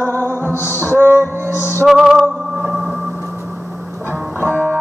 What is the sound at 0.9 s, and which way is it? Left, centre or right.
Music, right.